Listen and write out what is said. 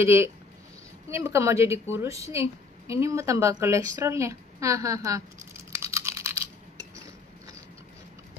Jadi, ini bukan mau jadi kurus ni. Ini mau tambah kolesterol ni.